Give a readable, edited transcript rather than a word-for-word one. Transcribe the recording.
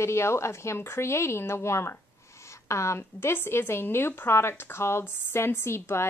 Video of him creating the warmer. This is a new product called SensiBud.